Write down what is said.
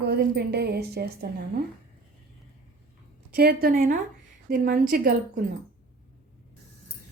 గోధుమ పిండే వేసి చేస్తున్నాను. చేత్తోనైనా దీన్ని మంచిగా కలుపుకుందాం.